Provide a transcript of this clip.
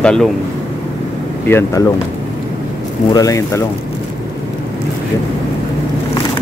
Talong. Yan, talong. Mura lang yung talong. Yan.